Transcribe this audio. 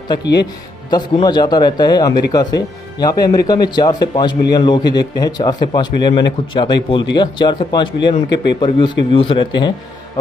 तक ये 10 गुना ज़्यादा रहता है अमेरिका से। यहाँ पे अमेरिका में 4 से 5 मिलियन लोग ही देखते हैं। 4 से 5 मिलियन मैंने कुछ ज़्यादा ही बोल दिया, 4 से 5 मिलियन उनके pay per views के व्यूज़ रहते हैं।